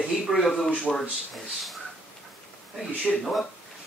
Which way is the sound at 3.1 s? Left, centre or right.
Centre.